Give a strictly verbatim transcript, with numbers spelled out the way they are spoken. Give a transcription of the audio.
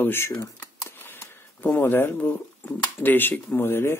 Çalışıyor. Bu model, bu değişik bir modeli.